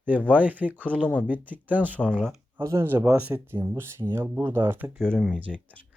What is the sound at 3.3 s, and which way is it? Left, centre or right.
Speech, right.